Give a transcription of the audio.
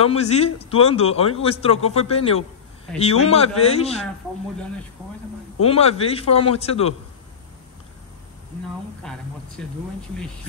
E tu andou. A única coisa que trocou foi pneu. E uma vez. Foi mudando as coisas, mas... Uma vez foi o amortecedor. Não, cara, amortecedor a gente mexeu.